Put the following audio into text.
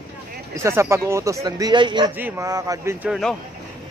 Isa sa pag-uutos ng DILG mga ka-adventure, no?